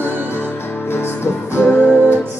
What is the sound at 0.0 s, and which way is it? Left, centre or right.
Music, right.